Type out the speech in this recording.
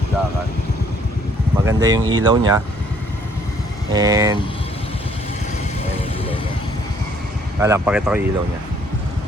Dakar. Maganda yung ilaw niya. And ayan yung ilaw niya. Kala, pakita ko yung ilaw niya.